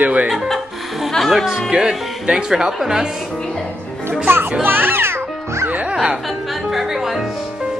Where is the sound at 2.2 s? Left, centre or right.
Right.